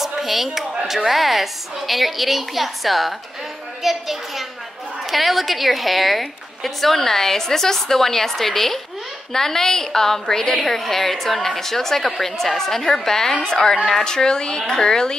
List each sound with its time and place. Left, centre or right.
0.0 s a child's voice: centre; by 15.1 s left